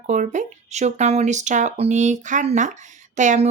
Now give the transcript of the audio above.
করবে। শুকনা মরিচটা উনি খান না, তাই আমি।